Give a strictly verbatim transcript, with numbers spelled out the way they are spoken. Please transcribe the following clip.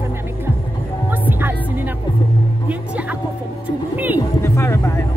Me a meka wosi a sini no akɔ fam, deɛ nti akɔ fam to me. Ne fare bae no.